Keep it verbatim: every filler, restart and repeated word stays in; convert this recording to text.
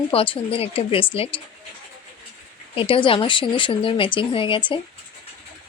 পছন্দের একটা ব্রেসলেট, এটাও জামার সঙ্গে সুন্দর ম্যাচিং হয়ে গেছে।